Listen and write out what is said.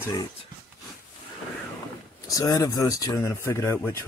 So out of those two, I'm going to figure out which